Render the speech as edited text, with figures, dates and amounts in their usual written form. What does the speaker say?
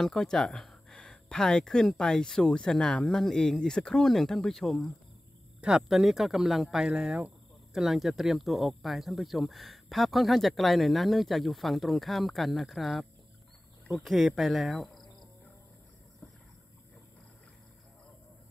ก็จะ พายขึ้นไปสู่สนามนั่นเองอีกสักครู่หนึ่งท่านผู้ชม ครับตอนนี้ก็กำลังไปแล้วกำลังจะเตรียมตัวออกไปท่านผู้ชมภาพค่อนข้างจะไกลหน่อยนะเนื่องจากอยู่ฝั่งตรงข้ามกันนะครับ โอเคไปแล้ว